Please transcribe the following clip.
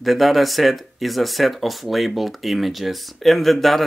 The dataset is a set of labeled images. And the data